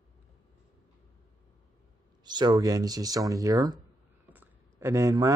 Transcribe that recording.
So again, you see Sony here. And then